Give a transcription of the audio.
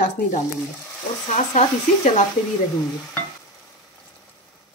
चाशनी डालेंगे और साथ साथ इसे चलाते भी रहेंगे।